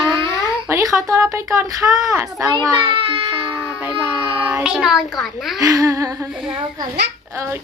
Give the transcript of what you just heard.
วันนี้ขอตัวลาไปก่อนค่ะ สวัสดีค่ะ บ๊ายบาย ไปนอนก่อนนะ ไปนอนก่อนนะ โอ